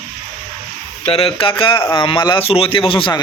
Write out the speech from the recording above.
तर काका, मला सुरुवातीपासून सांगा.